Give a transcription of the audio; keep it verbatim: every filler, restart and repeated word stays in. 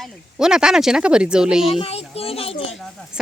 उन्हात तानाचे नका भरीत जाऊ लई.